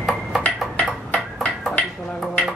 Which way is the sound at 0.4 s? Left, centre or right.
Left.